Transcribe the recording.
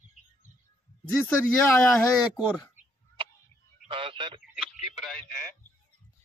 जी sir, ये आया है एक और। सर इसकी प्राइस है।